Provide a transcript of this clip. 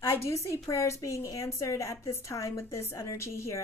I do see prayers being answered at this time with this energy here.